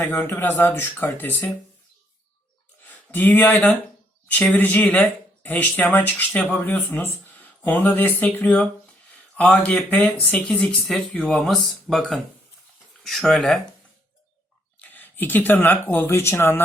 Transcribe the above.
Görüntü biraz daha düşük kalitesi. DVI'den çevirici ile HDMI çıkışta yapabiliyorsunuz. Onu da destekliyor. AGP 8X'tir yuvamız. Bakın şöyle. İki tırnak olduğu için anlar.